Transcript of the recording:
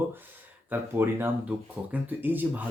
তার পরিণাম দুঃখ। কিন্তু এই যে ভালো।